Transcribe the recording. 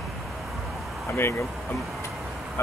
I mean, I'm